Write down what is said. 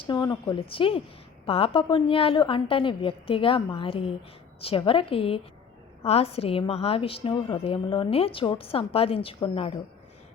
విష్ణువును కొలిచి పాపపుణ్యాలు అంటని వ్యక్తిగా మారి చివరికి ఆ శ్రీ మహావిష్ణువు హృదయంలోనే చోటు సంపాదించుకున్నాడు.